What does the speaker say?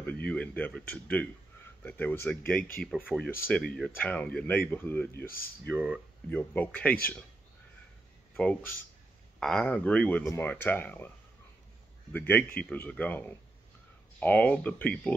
You endeavor to do. That there was a gatekeeper for your city, your town, your neighborhood, your vocation. Folks, I agree with Lamar Tyler. The gatekeepers are gone. All the people